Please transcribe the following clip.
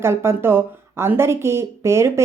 సంకల్పంతో అందరికీ పేరు.